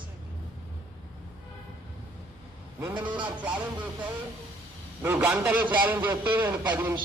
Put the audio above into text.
నిన్న నువ్వు నాకు ఛాలెంజ్ చేసావు, నువ్వు గంటలో ఛాలెంజ్ చేస్తే నేను 10 నిమిషాలు.